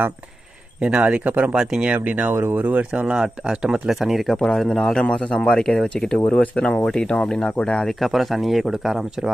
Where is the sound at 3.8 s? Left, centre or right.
Centre.